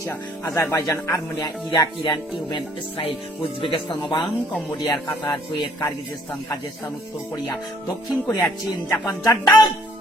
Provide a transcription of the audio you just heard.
Azerbaijan, Armenia, Iraq, Iran, Yemen, Israel, Uzbekistan, Oman, Cambodia, Qatar, Kuwait, Kyrgyzstan, Kazakhstan, Uttar Korea, দক্ষিণ Korea, চীন, Japan, Jordan.